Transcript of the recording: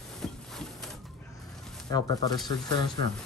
É, o pé parece ser diferente mesmo.